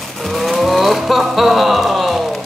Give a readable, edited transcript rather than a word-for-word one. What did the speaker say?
Oh.